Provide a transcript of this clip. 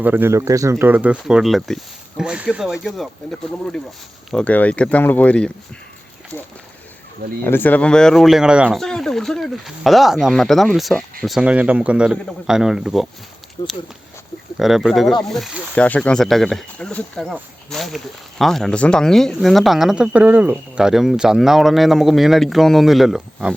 പറഞ്ഞു ലൊക്കേഷൻ ഇട്ട് കൊടുത്ത് സ്പോട്ടിലെത്തി. ഓക്കെ, വൈക്കത്ത് നമ്മൾ പോയിരിക്കും. അത് ചിലപ്പം വേറൊരു പുള്ളി ഞങ്ങളെ കാണും. അതാ മറ്റന്നാൾ ഉത്സവം. ഉത്സവം കഴിഞ്ഞിട്ട് നമുക്ക് എന്തായാലും അതിന് വേണ്ടിയിട്ട് പോകാം. കയറിയപ്പോഴത്തേക്ക് ക്യാഷൊക്കെ ഒന്ന് സെറ്റാക്കട്ടെ. ആ 2 ദിവസം തങ്ങി നിന്നിട്ട് അങ്ങനത്തെ പരിപാടിയുള്ളൂ. കാര്യം ചെന്നാൽ ഉടനെ നമുക്ക് മീനടിക്കണമെന്നൊന്നും ഇല്ലല്ലോ.